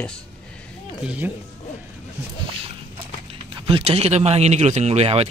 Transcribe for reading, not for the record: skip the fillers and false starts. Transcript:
Iya. Kabel cas kita malah ngene iki lho sing luwih awet.